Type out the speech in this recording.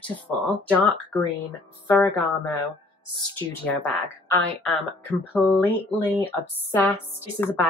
Beautiful dark green Ferragamo studio bag. I am completely obsessed. This is a bag